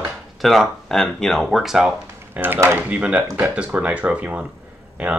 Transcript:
Ta-da! And, you know, works out. And you could even get Discord Nitro if you want. And